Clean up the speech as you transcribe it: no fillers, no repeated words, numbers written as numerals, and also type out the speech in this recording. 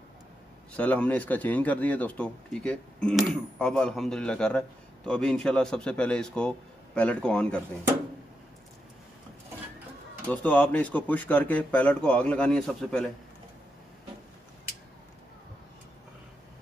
Cell हमने इसका change कर दिया दोस्तों, ठीक है। अब अल्हम्दुलिल्लाह कर रहा है। तो अभी इंशाल्लाह सबसे पहले इसको पैलेट को ऑन करते हैं। दोस्तों आपने इसको पुश करके पैलेट को आग लगानी है सबसे पहले।